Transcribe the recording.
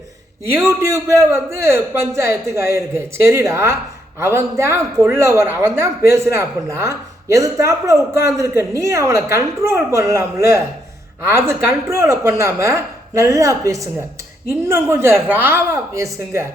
யூடியூப்பே வந்து பஞ்சாயத்துக்கு ஆயிருக்கு. சரிடா, அவன் தான் கொள்ளவன், அவன் தான் பேசுகிறான் அப்படின்னா எதிர்த்தாப்புல உட்காந்துருக்க நீ அவனை கண்ட்ரோல் பண்ணலாம்ல. அது கண்ட்ரோலை பண்ணாமல் நல்லா பேசுங்க, இன்னும் கொஞ்சம் ராவாக பேசுங்க.